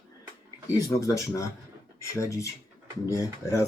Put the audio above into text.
I znów zaczyna śledzić mnie raz.